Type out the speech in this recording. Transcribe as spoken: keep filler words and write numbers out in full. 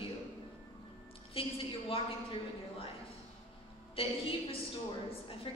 You things that you're walking through in your life, that he restores. I forget.